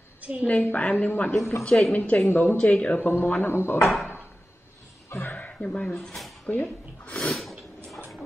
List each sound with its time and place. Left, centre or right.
0.2 s a woman's voice: centre
0.7 s a woman's voice: left
3.5 s speech: left
3.8 s speech: centre
5.1 s a sound: left
5.5 s speech: centre
5.9 s speech: centre
6.4 s a sound: centre
7.3 s a sound: centre